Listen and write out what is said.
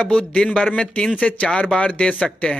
बूंद दिन भर में 3 से 4 बार दे सकते हैं।